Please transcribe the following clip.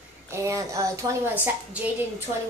And 21 Jaden 21.